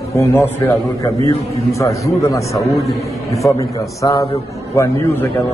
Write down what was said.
Com o nosso vereador Camilo, que nos ajuda na saúde de forma incansável, com a Nilza, que é a